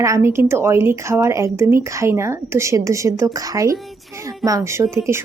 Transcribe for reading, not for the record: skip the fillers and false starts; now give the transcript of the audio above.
আর আমি কিন্তু অয়েলি খাবার একদমই খাই না, তো সেদ্ধ সেদ্ধ খাই, মাংস থেকে।